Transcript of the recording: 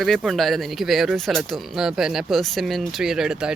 കറിവേപ്പുണ്ടായിരുന്നു എനിക്ക് വേറൊരു സ്ഥലത്തും, പിന്നെ പെർസിമൻ ട്രീയുടെ അടുത്തായിട്ട്.